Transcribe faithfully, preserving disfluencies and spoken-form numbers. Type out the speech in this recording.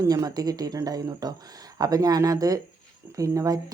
കുഞ്ഞമത്തി കിട്ടിയിട്ടുണ്ടായിരുന്നു കേട്ടോ. അപ്പം ഞാനത് പിന്നെ വറ്റി.